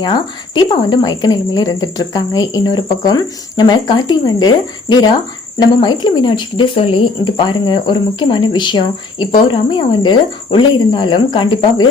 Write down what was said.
தீபா வந்து மயக்க நிலைமையில இருந்துட்டு இருக்காங்க. இன்னொரு பக்கம் நம்ம கார்த்தி வந்து நேரா நம்ம மைதிலி மீனாட்சி கிட்ட சொல்லி, இங்க பாருங்க ஒரு முக்கியமான விஷயம், இப்போ ரம்யா வந்து உள்ள இருந்தாலும் கண்டிப்பா